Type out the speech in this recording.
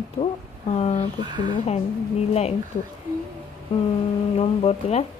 Untuk perpuluhan, nilai untuk nombor tu lah.